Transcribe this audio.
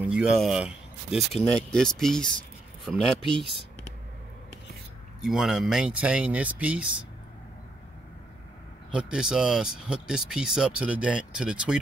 When you disconnect this piece from that piece, you want to maintain this piece. Hook this piece up to the tweeter.